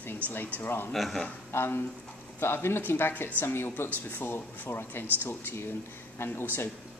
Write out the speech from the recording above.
Things later on. But I've been looking back at some of your books before I came to talk to you, and also